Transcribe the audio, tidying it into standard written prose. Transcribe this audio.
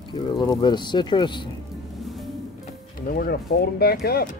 Give it a little bit of citrus. And then we're going to fold them back up.